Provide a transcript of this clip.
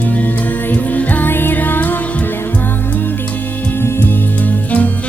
เอ่ยอุ่นไอรักและหวังดี